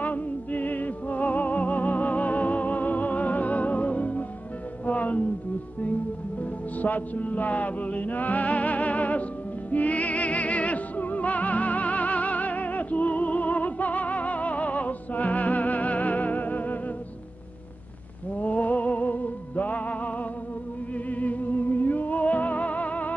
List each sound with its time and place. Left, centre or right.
0.0 s music: left
6.8 s music: left
18.3 s music: left